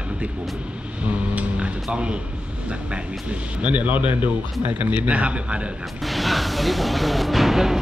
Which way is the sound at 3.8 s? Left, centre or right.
Right.